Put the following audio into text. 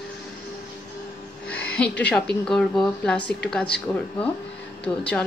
একটু শপিং করব, প্লাস একটু কাজ করব। তো চলো।